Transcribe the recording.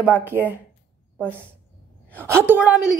बाकी है बस। हथौड़ा मिल।